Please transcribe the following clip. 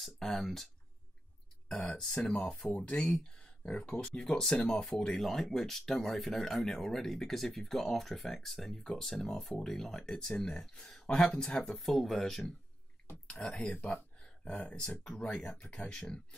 And Cinema 4D. There, of course, you've got Cinema 4D Lite, which don't worry if you don't own it already, because if you've got After Effects, then you've got Cinema 4D Lite. It's in there. I happen to have the full version here, but it's a great application.